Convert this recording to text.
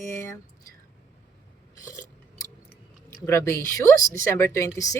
Grabacious, December 26.